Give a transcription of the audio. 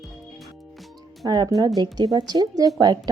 আর আপনারা দেখতেই পাচ্ছেন যে কয়েকটা।